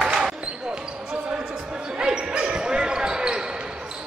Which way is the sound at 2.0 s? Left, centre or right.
Centre.